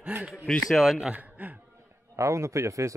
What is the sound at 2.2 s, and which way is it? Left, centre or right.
Speech, right.